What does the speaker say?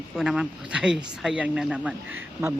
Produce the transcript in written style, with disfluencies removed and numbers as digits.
Po naman po tayo, sayang na naman.